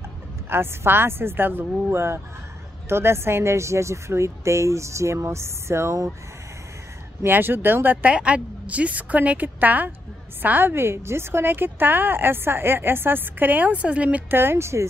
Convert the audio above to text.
As faces da lua, toda essa energia de fluidez, de emoção, me ajudando até a desconectar, sabe? Desconectar essas crenças limitantes.